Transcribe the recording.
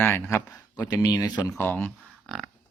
ได้นะครับ ก็จะมีในส่วนของ